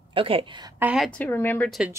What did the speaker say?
Okay, I had to remember to